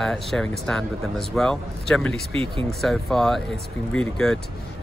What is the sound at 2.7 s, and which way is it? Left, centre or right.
Speech, centre.